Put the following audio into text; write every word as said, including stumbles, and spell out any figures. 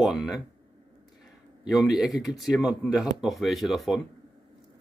Ne? Hier um die Ecke gibt's jemanden, der hat noch welche davon.